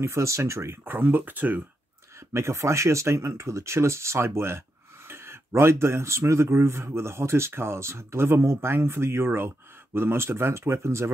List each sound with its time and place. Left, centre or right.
0.0 s speech: right
0.9 s speech: right
2.1 s speech: right